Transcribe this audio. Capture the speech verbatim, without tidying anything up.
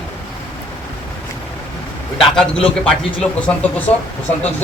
ওই ডাকাতগুলোকে পাঠিয়েছিল প্রশান্ত কিশোর। প্রশান্ত।